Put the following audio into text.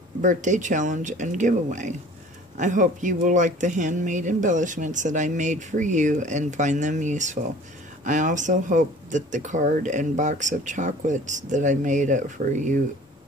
Birthday challenge and giveaway. I hope you will like the handmade embellishments that I made for you and find them useful. I also hope that the card and box of chocolates that I made up for you.